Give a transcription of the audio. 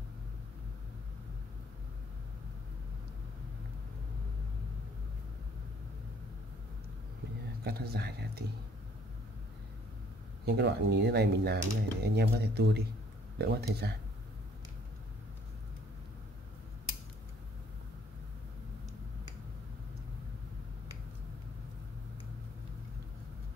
Mình cắt nó dài ra tí. Những cái đoạn như thế này mình làm này để anh em có thể tua đi, đỡ mất thời gian.